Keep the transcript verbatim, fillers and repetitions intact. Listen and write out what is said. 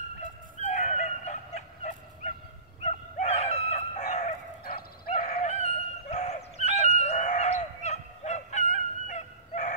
(no speech)